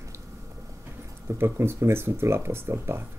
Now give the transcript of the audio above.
După cum spune Sfântul Apostol Pavel.